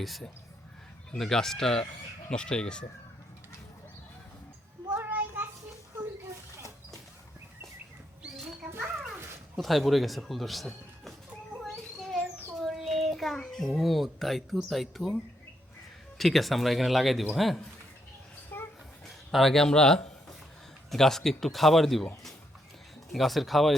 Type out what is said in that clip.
হয়েছে, কিন্তু গাছটা নষ্ট হয়ে গেছে। কোথায় পড়ে গেছে ফুল ধরছে? ও তাই তো, তাই তো। ঠিক আছে, আমরা এখানে লাগাই দিব। হ্যাঁ, তার আগে আমরা গাছকে একটু খাবার দিব। গাছের খাবার।